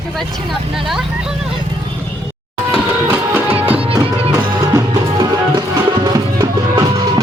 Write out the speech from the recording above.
দেখতে পাচ্ছেন আপনারা।